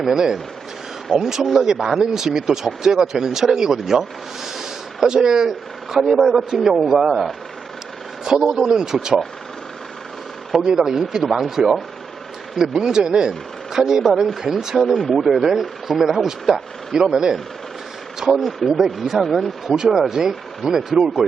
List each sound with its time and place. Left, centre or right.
0.0 s speech: centre
4.5 s a sound: centre
5.1 s speech: centre
8.2 s speech: centre
10.8 s speech: centre
18.2 s speech: centre